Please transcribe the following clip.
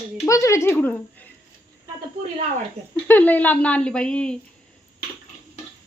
बसुड्याच्या इकडून. आता पुरीला आवडतं. लय लांब आणली बाई.